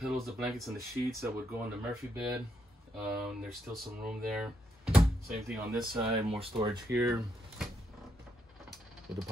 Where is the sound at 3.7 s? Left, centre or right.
Centre.